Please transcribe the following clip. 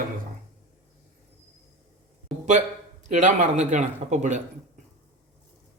ഉപ്പ് ഇടാൻ മറന്നിരിക്കുകയാണ്, അപ്പോൾ ഇടുക.